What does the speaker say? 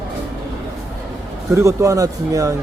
그리고 또 하나 중요한